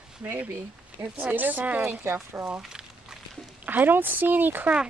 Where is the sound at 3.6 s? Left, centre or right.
Right.